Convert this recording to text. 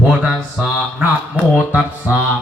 Buddhassa. Namo tassa